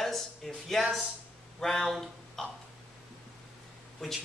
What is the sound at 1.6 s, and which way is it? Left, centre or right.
Speech, centre.